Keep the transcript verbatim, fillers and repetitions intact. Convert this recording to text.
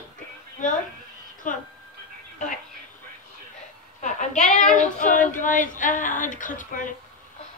Really? Come on. Okay. Alright, I'm getting on Hold on, guys. Ah, the cut's burning.